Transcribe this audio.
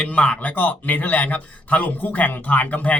นมาร์กและก็เนเธอร์แลนด์ครับถล่มคู่แข่งผ่านกำแพง